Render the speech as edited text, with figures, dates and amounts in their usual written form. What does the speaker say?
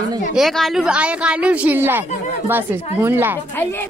एक आलू छील ले, बस भून ले।